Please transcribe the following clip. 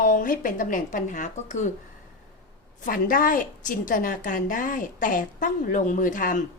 องให้เป็นตำแหน่งปัญหาก็คือ ฝันได้จินตนาการได้ แต่ต้องลงมือทำ